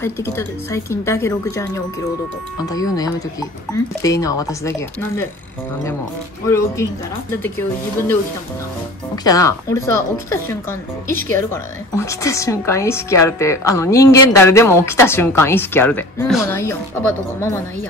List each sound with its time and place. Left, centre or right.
0.0 s a woman's voice: centre
6.4 s a woman's voice: centre
9.1 s a woman's voice: centre